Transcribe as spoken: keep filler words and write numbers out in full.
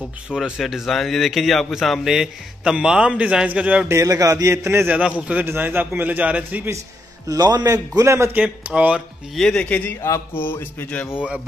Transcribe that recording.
खूबसूरत से डिज़ाइन। ये देखें जी, आपके सामने तमाम डिज़ाइन का जो है ढेर लगा दिए। इतने ज़्यादा खूबसूरत डिज़ाइन आपको मिलने जा रहे हैं three piece lawn में गुल अहमद के। और ये देखें जी, आपको इस पे जो है वो।